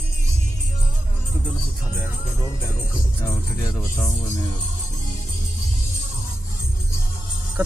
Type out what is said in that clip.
तो दोनों पूछा दे, कोई रोक दे, रोक के पूछा। हाँ, उठ तो बताऊंगा नहीं।